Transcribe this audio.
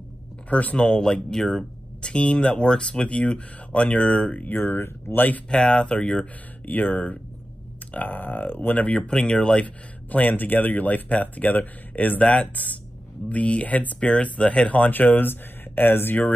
Personal, like your team that works with you on your life path, or your whenever you're putting your life plan together, your life path together, is that the head spirits, the head honchos, as you're